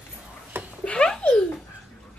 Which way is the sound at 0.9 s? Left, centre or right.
Centre.